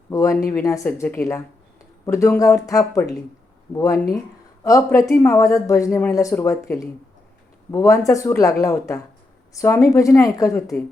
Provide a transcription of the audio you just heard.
बुवांनी वीणा सज्ज केला. मृदुंगावर थाप पडली. बुवांनी अप्रतिम आवाजात भजने म्हणायला सुरुवात केली. बुवांचा सूर लागला होता. स्वामी भजने ऐकत होते.